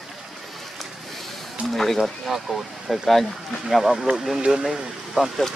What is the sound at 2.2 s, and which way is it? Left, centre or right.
Speech, centre.